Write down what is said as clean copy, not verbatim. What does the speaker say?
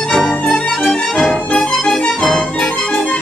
(no speech)